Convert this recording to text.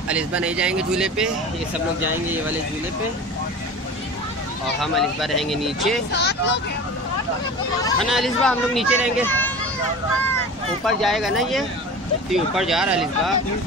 अलिस्बा नहीं जाएंगे झूले पे, ये सब लोग जाएंगे ये वाले झूले पे और हम अलिस्बा रहेंगे नीचे, है ना अलिस्बा? हम लोग नीचे रहेंगे, ऊपर जाएगा ना ये, इतनी ऊपर जा रहा है अलिस्बा।